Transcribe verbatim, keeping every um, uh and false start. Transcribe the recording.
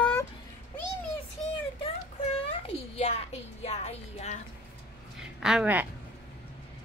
Mimi's here. Don't cry. Yeah, yeah, yeah. All right.